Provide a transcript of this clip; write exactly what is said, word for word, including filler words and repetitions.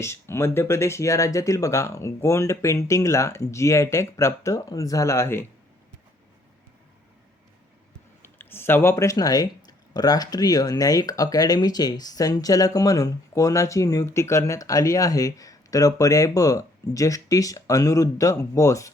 मध्य प्रदेश या राज्यातील बघा गोंड पेंटिंगला जी I tag प्राप्त झाला आहे. सहावा प्रश्न आहे, राष्ट्रीय न्यायिक अकॅडमीचे संचालक म्हणून कोणाची नियुक्ती करण्यात आली आहे? तर पर्याय ब, जस्टिस अनिरुद्ध बोस.